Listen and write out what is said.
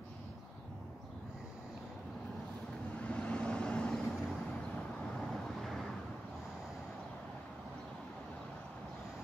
(no speech)